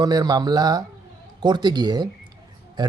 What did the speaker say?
মামলা করতে গিয়ে।